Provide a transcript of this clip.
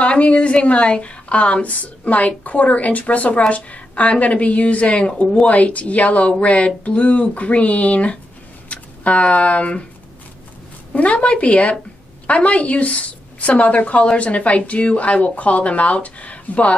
I'm using my 1/4 inch bristle brush. I'm going to be using white, yellow, red, blue, green. And that might be it. I might use some other colors, and if I do, I will call them out. But